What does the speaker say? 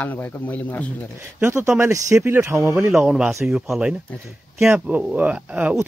भएको मैले महसुस गरेँ। जस्तो तपाईँले सेपिलो ठाउँमा पनि लगाउनु भएको छ यो फल होइन, त्यहाँ।